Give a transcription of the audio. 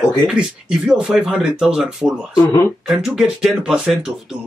Chris, if you have 500,000 followers, can't you get 10% of those?